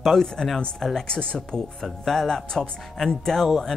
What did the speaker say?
Both announced Alexa support for their laptops, and Dell and